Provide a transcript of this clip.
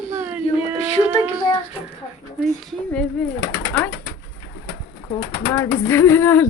Ya. Şuradaki beyaz çok tatlı. Bakayım, evet. Ay. Korktular bizden herhalde.